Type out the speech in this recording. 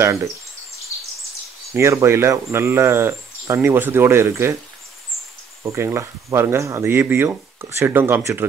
Land நியர்பையில் நல்ல தண்ணி வசதியோடு இருக்குது. ஓகேங்களா? பாருங்கள், அந்த ஈபியும் ஷெட்டும் காமிச்சிட்ருக்கு.